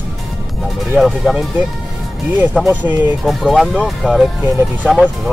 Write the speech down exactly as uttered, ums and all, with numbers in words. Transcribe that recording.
En Almería, lógicamente, y estamos eh, comprobando cada vez que le pisamos, no.